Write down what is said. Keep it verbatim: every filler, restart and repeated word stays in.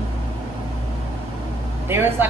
There is like